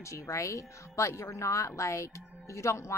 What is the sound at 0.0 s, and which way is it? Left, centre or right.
Speech, left.